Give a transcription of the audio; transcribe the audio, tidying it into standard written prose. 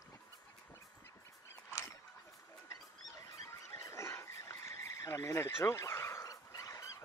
അങ്ങനെ മീനടിച്ചു.